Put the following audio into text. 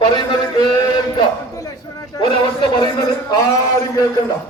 പറയുന്നത് കേൾക്കാം. ഒരവസ്ഥ പറയുന്നത് ആരും കേൾക്കണ്ട.